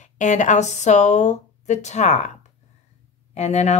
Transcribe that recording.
And I'll sew the top. And then I'll